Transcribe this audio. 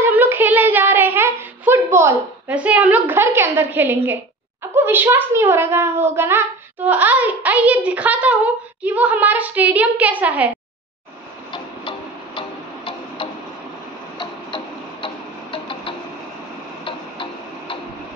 हम लोग खेलने जा रहे हैं फुटबॉल। वैसे हम लोग घर के अंदर खेलेंगे। आपको विश्वास नहीं हो रहा होगा ना, तो आइए दिखाता हूँ कि वो हमारा स्टेडियम कैसा है।